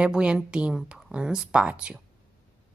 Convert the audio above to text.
Trebuie în timp, în spațiu.